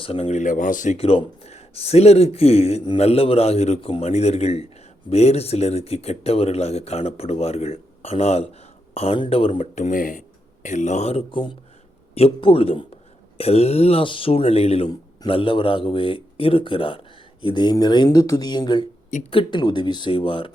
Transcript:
வசனங்களிலே வாசிக்கிறோம். சிலருக்கு நல்லவராக இருக்கும் மனிதர்கள் வேறு சிலருக்கு கெட்டவர்களாக காணப்படுவார்கள். ஆனால் ஆண்டவர் மட்டுமே எல்லாருக்கும் எப்பொழுதும் எல்லா சூழ்நிலைகளிலும் நல்லவராகவே இருக்கிறார். இதை நிறைந்து துதியுங்கள், இக்கட்டில் உதவி செய்வார்.